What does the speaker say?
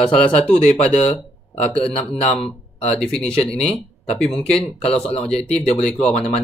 Salah satu daripada keenam-enam definition ini, tapi mungkin kalau soalan objektif dia boleh keluar mana-mana.